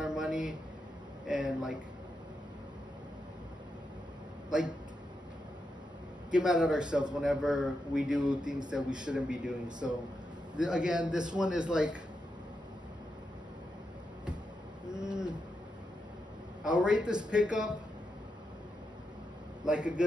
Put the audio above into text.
Our money and like get mad at ourselves whenever we do things that we shouldn't be doing. So again, this one is like, I'll rate this pickup like a good